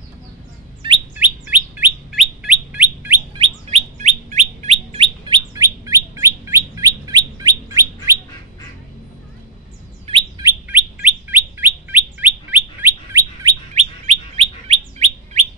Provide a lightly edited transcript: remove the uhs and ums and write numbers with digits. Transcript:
(no speech)